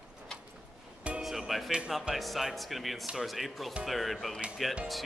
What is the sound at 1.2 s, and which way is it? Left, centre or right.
Music, centre.